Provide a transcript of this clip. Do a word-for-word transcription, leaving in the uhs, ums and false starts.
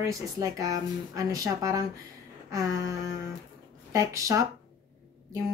Is like, um, ano siya, parang uh, tech shop. Yung